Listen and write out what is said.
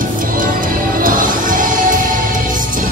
For you are raised.